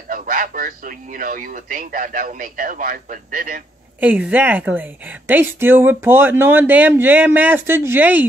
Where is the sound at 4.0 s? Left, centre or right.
Centre.